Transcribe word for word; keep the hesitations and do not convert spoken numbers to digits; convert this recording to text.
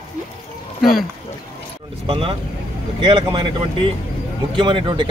స్పందన కీలకమైనటువంటి ముఖ్యమైనటువంటి.